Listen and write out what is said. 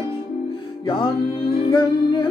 Yan gönlüm.